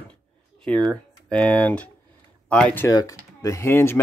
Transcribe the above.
here, and I took the hinge.